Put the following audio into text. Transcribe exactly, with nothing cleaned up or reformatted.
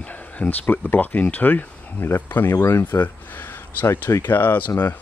And split the block in two. We'd have plenty of room for, say, two cars and a